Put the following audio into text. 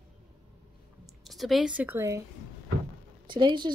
So basically, today's just